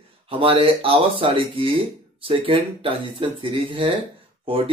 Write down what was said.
हमारे आवर्त सारणी की second transition series है। 4d।